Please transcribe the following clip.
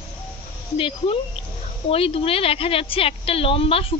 দেখুন ওই দূরে দেখা যাচ্ছে একটা লম্বা।